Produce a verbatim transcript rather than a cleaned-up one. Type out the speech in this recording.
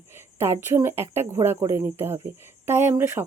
তার জন্য একটা ঘোড়া করে নিতে হবে। তাই আমরা।